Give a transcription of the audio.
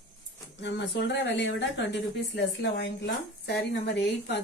நம்ம சொல்ற விலையை விட 20 ருபீஸ் லெஸ்ல வாங்கிக்கலாம். Saree number 8.